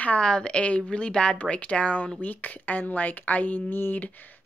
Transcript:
Have a really bad breakdown week and like I need